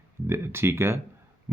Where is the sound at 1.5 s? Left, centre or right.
Right.